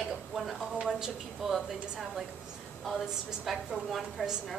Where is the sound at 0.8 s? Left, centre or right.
Centre.